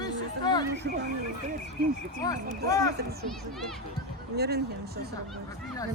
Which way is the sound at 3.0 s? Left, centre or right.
Right.